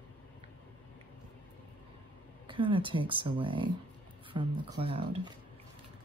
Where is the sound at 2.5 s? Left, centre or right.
Centre.